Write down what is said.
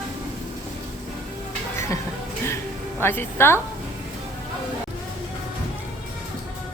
맛있어?